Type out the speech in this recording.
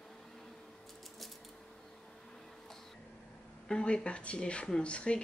On répartit les fronces